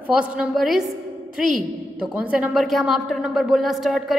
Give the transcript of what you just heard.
First number is 3। तो कौन से नंबर के हम आफ्टर नंबर बोलना स्टार्ट करें?